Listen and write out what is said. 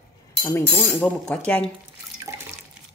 Và mình cũng nặn vô một quả chanh.